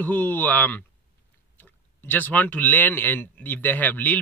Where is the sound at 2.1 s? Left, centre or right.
Left.